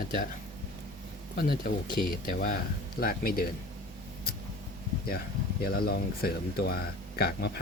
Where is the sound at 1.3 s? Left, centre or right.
Left.